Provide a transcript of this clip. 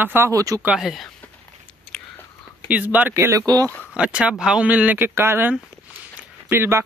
मुनाफा हो चुका है। इस बार केले को अच्छा भाव मिलने के कारण पिलबाग।